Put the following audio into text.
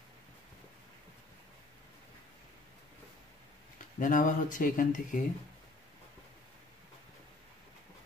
দেন আবার হচ্ছে এখান থেকে।